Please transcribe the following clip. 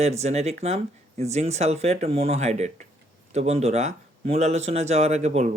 এর জেনেরিক নাম zinc sulphate monohydrate. তো বন্ধুরা, মূল আলোচনায় যাওয়ার আগে বলবো,